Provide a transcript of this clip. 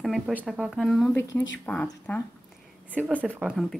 Também pode estar colocando num biquinho de pato, tá? Se você for colocar no